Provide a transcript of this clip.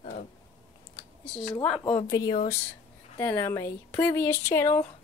This is a lot more videos than on my previous channel.